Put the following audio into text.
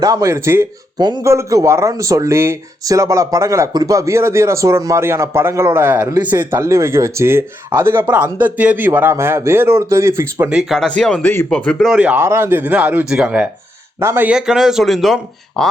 விடாமுயற்சி பொங்கலுக்கு வரேன்னு சொல்லி சில பல படங்களை, குறிப்பாக வீரதீர சூரன் மாதிரியான படங்களோட ரிலீஸை தள்ளி வைக்க வச்சு அதுக்கப்புறம் அந்த தேதி வராமல் வேறொரு தேதியை ஃபிக்ஸ் பண்ணி கடைசியாக வந்து இப்போ பிப்ரவரி 6ஆம் தேதினு அறிவிச்சிருக்காங்க. நாம் ஏற்கனவே சொல்லியிருந்தோம்,